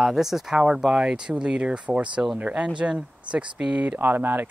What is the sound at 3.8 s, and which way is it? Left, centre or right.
Speech, right.